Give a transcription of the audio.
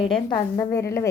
തന്തവിരൽ.